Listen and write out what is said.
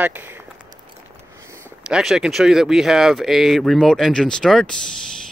Actually, I can show you that we have a remote engine start.